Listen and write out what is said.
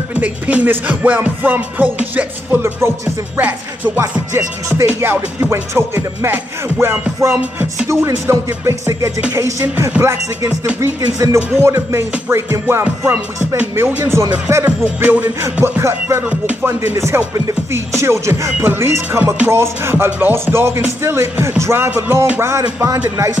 In they penis. Where I'm from, projects full of roaches and rats. So I suggest you stay out if you ain't toting the Mac. Where I'm from, students don't get basic education. Blacks against the Ricans and the water mains breaking. Where I'm from, we spend millions on the federal building, but cut federal funding is helping to feed children. Police come across a lost dog and steal it. Drive a long ride and find a nice